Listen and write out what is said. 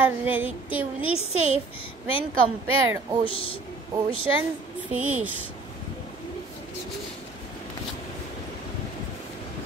Relatively safe when compared ocean fish.